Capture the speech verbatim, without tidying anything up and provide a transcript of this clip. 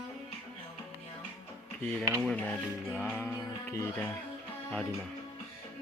K တန်းဝင်မဲ့လူက K တန်းဟာဒီမှာ။